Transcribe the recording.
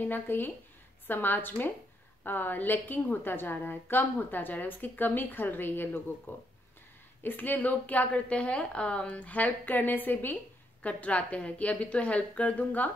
ना कहीं समाज में लैकिंग होता जा रहा है, कम होता जा रहा है, उसकी कमी खल रही है लोगों को। इसलिए लोग क्या करते हैं, हेल्प करने से भी कतराते हैं कि अभी तो हेल्प कर दूंगा।